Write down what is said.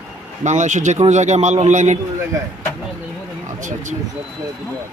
বাংলাদেশের যে কোনো জায়গায় মাল অনলাইনে। কোনো জায়গায়। আচ্ছা আচ্ছা। সব।